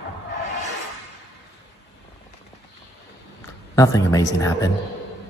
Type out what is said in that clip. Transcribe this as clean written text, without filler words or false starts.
Nothing amazing happened.